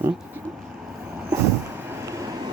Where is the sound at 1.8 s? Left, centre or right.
Centre.